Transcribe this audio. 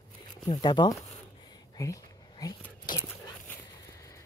You want that ball? Ready? Ready? Get it.